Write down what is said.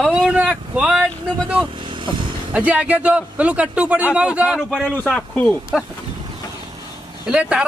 ઘઉં ને ખોડ ને બધું હજી આગે તો પેલું કટ્ટું પડ્યું માવું છે. ભરેલું છે આખું. એટલે તારા.